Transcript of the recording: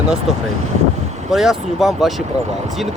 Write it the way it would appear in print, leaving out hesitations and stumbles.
90 гривень. Пояснюю вам ваші права. Згідно